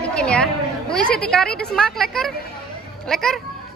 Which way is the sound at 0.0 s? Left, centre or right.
Centre.